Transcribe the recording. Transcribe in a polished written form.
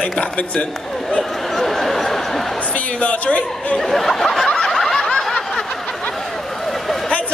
Play badminton. It's for you, Marjorie. Heads.